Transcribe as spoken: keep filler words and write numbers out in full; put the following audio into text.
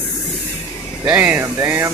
Damn, damn.